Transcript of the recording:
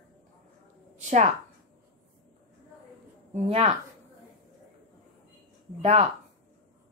చ, ఞ, డ.